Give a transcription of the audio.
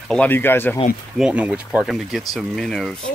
A lot of you guys at home won't know which park. I'm gonna get some minnows.